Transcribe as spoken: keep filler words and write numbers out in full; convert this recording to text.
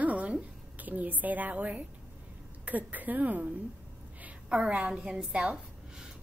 Can you say that word? Cocoon around himself.